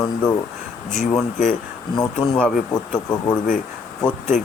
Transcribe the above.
আনন্দ জীবনকে নতুনভাবে প্রত্যক্ষ করবে প্রত্যেক।